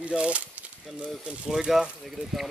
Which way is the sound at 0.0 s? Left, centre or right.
Right.